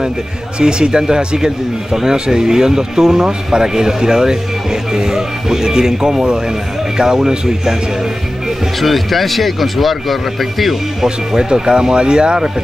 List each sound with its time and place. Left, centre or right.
0.6 s speech: right
8.8 s speech: centre
11.1 s speech: right